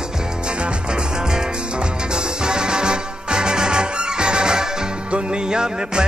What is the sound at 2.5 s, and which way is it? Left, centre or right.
Music, right.